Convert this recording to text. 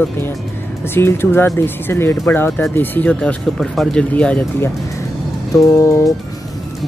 होते हैं। असील चूज़ा देसी से लेट बड़ा होता है, देसी जो होता है उसके ऊपर फ़र जल्दी आ जाती है। तो।